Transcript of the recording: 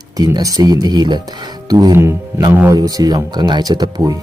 tin aseiyin ahile, tuhin nangho jouse jong kangaicha tapoi.